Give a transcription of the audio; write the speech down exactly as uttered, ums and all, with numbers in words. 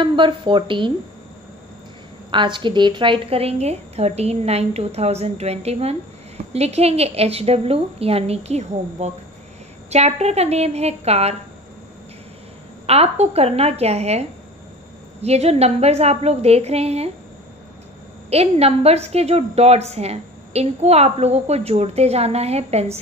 Number fourteen, आज की date right करेंगे thirteen nine two thousand twenty one. लिखेंगे एच डब्ल्यू यानी कि होमवर्क। चैप्टर का नेम है कार। आपको करना क्या है, ये जो नंबर्स आप लोग देख रहे हैं, इन नंबर्स के जो डॉट्स हैं इनको आप लोगों को जोड़ते जाना है पेंसिल।